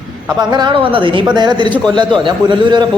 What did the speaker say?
അപ്പൊ അങ്ങനെയാണ് വന്നത്. ഇനിയിപ്പോ നേരെ തിരിച്ച് കൊല്ലത്തോ, ഞാൻ പുനലൂർ വരെ.